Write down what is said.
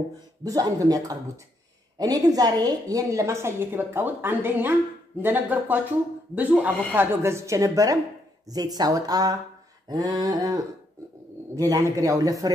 ብዙ አይነት ነው የሚያቀርቡት። እኔ ግን ዛሬ ይህን ለማሳየት የበቃሁት አንደኛ እንደነገርኳችሁ ብዙ አቮካዶ ገዝቼ ነበረ። ዘይት ሳወጣ ሌላ ነገር ያው ለፍሬ።